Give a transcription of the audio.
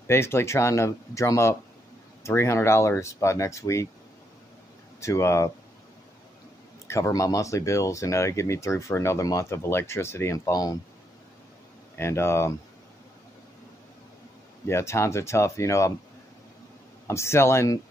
Basically trying to drum up $300 by next week to cover my monthly bills, and that'll get me through for another month of electricity and phone. And yeah, times are tough. You know, I'm selling.